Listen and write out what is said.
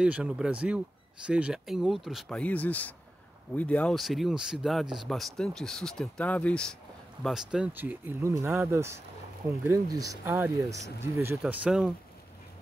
Seja no Brasil, seja em outros países, o ideal seriam cidades bastante sustentáveis, bastante iluminadas, com grandes áreas de vegetação.